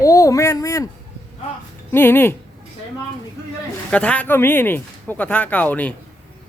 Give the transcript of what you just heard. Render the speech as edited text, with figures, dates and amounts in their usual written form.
โอ้แม่นแม่น นี่นี่ ใส่มองนี่คืออะไร กระทะก็มีนี่ พวกกระทะเก่านี่